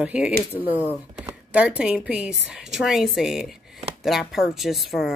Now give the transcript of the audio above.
Here is the little 13-piece train set that I purchased from.